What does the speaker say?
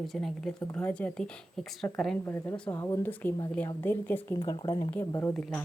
ಯೋಜನೆ ಆಗಿರಲಿ ಅಥವಾ ಗೃಹಜ್ಯೋತಿ ಎಕ್ಸ್ಟ್ರಾ ಕರೆಂಟ್ ಬರುತ್ತಲ್ಲ, ಸೊ ಆ ಒಂದು ಸ್ಕೀಮ್ ಆಗಲಿ, ಯಾವುದೇ ರೀತಿಯ ಸ್ಕೀಮ್ಗಳು ಕೂಡ ನಿಮಗೆ ಬರೋದಿಲ್ಲ.